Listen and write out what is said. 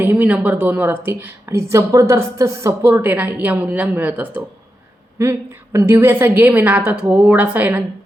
नेहमी नंबर 2वर असते आणि जबरदस्त सपोर्ट आहे ना या मुलीला मिळत असतो. पण दिव्याचा गेम आहे ना आता थोडासा आहे ना.